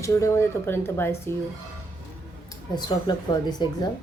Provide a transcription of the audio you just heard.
व्हिडिओमध्ये. तोपर्यंत bye, see you, best of luck for this exam.